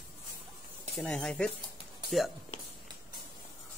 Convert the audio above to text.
Cái này hay phết, tiện.